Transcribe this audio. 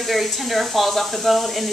Very tender and falls off the bone and